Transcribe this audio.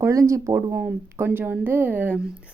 கொழிஞ்சி போடுவோம், கொஞ்சம் வந்து.